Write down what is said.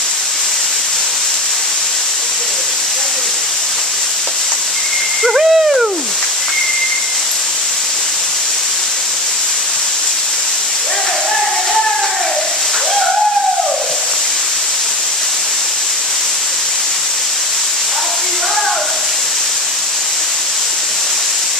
Woohoo!